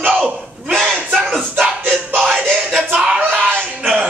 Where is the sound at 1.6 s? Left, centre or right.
Right.